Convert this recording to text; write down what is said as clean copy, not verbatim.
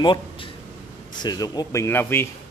Mốt sử dụng ốp bình la vi.